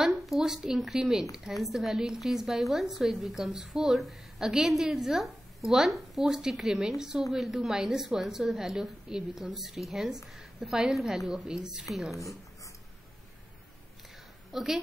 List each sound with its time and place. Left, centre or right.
0.3 s a woman's voice: centre
12.2 s a sound: left
14.5 s a woman's voice: centre